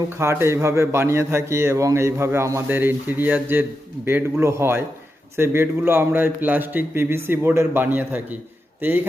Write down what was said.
খাট এইভাবে বানিয়ে থাকি এবং এইভাবে আমাদের ইন্টেরিয়ার যে বেডগুলো হয় সেই বেডগুলো আমরা এই প্লাস্টিক পিভিসি বোর্ডের বানিয়ে থাকি। তো।